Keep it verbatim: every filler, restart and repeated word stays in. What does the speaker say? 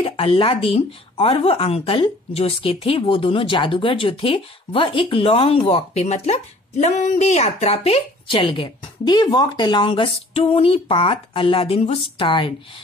Aladdin और वो uncle जो उसके थे, वो दोनों जादूगर जो थे, वह एक लॉन्ग वॉक पे, मतलब लंबी यात्रा पे चल गए। They walked along a stony path. Aladdin was tired.